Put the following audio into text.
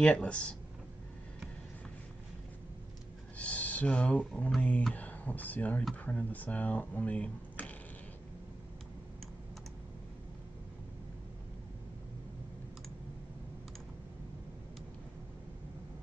Atlas. So let's see, I already printed this out. Let me.